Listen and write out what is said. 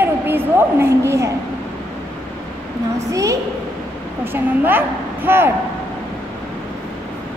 Rupees वो महंगी है। Now see question number third.